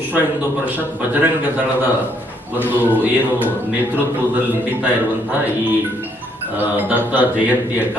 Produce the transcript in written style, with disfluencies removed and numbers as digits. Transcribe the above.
ವಿಶ್ವ ಹಿಂದೂ ಪರಿಷತ್ ಬಜರಂಗ ದಳದ ಒಂದು ಏನು ನೇತೃತ್ವದಲ್ಲಿ ನಡೀತಾ ಇರುವಂತಹ ಈ ದತ್ತ ಜಯಂತಿಯ.